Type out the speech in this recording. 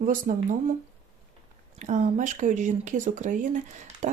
В основному мешкають жінки з України та.